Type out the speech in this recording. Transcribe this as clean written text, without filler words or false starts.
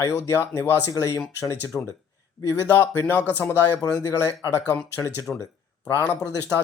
അയോധ്യ നിവാസികളെയും ക്ഷണിച്ചിട്ടുണ്ട്. വിവിധ പിന്നാക്ക സമുദായ പ്രതിനിധികളെ അടക്കം ക്ഷണിച്ചിട്ടുണ്ട്. പ്രാണപ്രതിഷ്ഠാ.